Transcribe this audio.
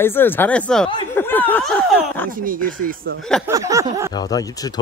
나이스, 잘했어. 아이, 뭐야! 당신이 이길 수 있어. 야, 나 입질 더.